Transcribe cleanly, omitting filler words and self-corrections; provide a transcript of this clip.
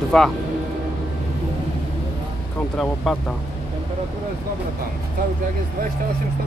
2. Kontra łopata. Temperatura jest dobra tam. Cały jak jest 28 stopni.